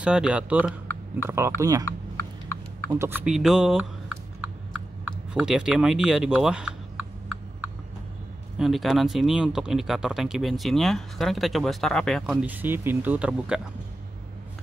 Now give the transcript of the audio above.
Bisa diatur interval waktunya. Untuk speedo full TFT MID ya di bawah. Yang di kanan sini untuk indikator tangki bensinnya. Sekarang kita coba start up ya, kondisi pintu terbuka.